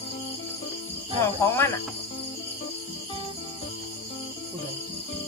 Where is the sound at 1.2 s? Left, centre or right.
Centre.